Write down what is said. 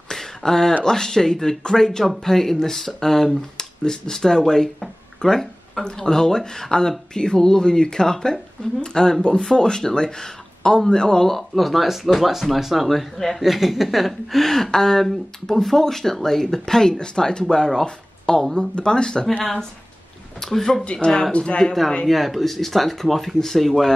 Last year you did a great job painting the stairway grey on the hallway, and a beautiful, lovely new carpet. But unfortunately, on the, oh, those lights are nice, aren't they? Yeah. But unfortunately, the paint has started to wear off on the banister. It has. We've rubbed it down today, We've rubbed it down, yeah, but it's starting to come off. You can see where.